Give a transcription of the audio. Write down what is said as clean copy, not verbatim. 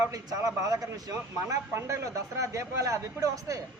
ఇది చాలా బాధాకరమైన విషయం. మన పండుగలు దసరా, దీపావళి అవి ఎప్పుడు వస్తాయి.